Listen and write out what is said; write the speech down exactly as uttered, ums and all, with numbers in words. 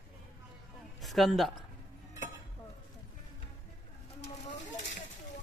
ಸ್ಕಂದ.